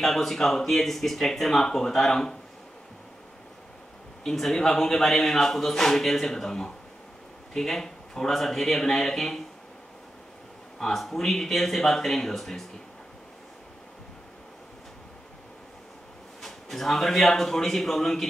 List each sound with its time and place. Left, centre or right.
0.0 s a man's voice: centre
4.2 s a man's voice: centre
10.8 s a man's voice: centre
16.3 s a man's voice: centre